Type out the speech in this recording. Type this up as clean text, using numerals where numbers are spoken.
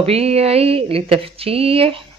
طبيعي لتفتيح.